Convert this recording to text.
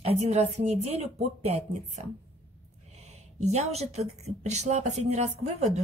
Один раз в неделю по пятницам. Я уже пришла последний раз к выводу,